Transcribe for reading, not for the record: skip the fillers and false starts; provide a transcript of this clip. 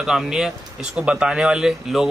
काम नहीं है, इसको बताने वाले लोग।